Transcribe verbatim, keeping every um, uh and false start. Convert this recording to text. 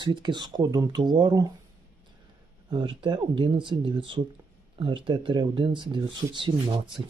Свідки з кодом товару R T одинадцять дев'ятсот R T одинадцять дев'ятсот сімнадцять.